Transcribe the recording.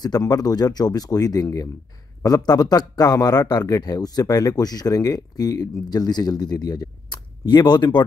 सितंबर 2024 को ही देंगे हम, मतलब तब तक का हमारा टारगेट है, उससे पहले कोशिश करेंगे कि जल्दी से जल्दी दे दिया जाए। ये बहुत इंपॉर्टेंट।